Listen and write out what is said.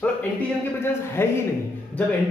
मतलब एंटीजन की प्रेजेंस है ही नहीं। जब।